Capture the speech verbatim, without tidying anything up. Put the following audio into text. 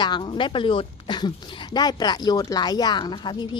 อย่างได้ประโยชน์ ได้ประโยชน์หลายอย่างนะคะพี่ๆ